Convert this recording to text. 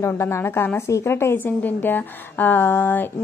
ഉണ്ടെന്നാണ്. കാരണം സീക്രട്ട് ഏജൻറ്റിന്റെ.